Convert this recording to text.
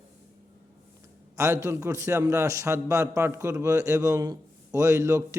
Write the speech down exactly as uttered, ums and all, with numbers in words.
আয়াতুল কুরসি আমরা সাতবার পাঠ করব এবং ওই লোকটি।